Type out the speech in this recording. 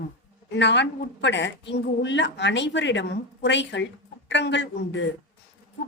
நான் உட்பட இங்கு உள்ள அனைவரிடமும் குறைகள், குற்றங்கள் உண்டு.